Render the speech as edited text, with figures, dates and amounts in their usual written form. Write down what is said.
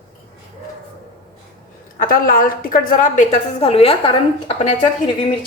आता लाल तिखट जरा बेताचंच घालूया, कारण आपण याच्यात हिरवी मिरची.